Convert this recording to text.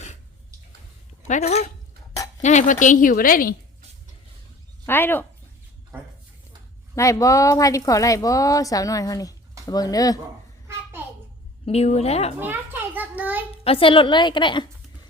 ไปดู ยังให้พอเตียงหิวไปได้นี่ ไปดู ไล่บ่พาติบขอไล่บ่สาวน้อยเขานี่เบิ่งเด้อ บิวแล้ว แม่ใส่รถเลย เอาใส่รถเลยก็ได้อะ